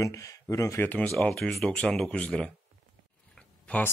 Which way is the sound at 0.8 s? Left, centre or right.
Left.